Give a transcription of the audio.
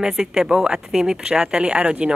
Mezi tebou a tvými přáteli a rodinou.